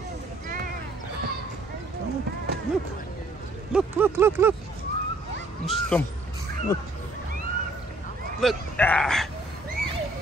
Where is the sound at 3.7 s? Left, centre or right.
Centre.